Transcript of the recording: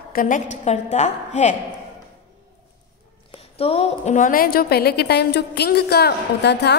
Connect करता है। तो उन्होंने जो पहले के टाइम जो किंग का होता था।